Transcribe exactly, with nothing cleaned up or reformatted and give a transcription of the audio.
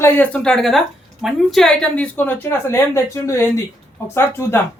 చేస్తుంటాడు కదా, మంచి ఐటెం తీసుకొని వచ్చిండు. అసలు ఏం తెచ్చిండు ఏంది ఒకసారి చూద్దాం.